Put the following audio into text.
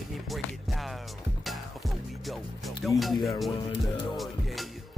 Usually I run